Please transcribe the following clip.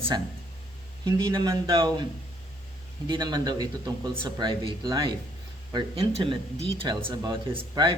Hindi naman daw ito tungkol sa private life or intimate details about his private.